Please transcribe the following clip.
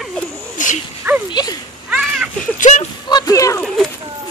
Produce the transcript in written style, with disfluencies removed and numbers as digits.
Trying to flip you!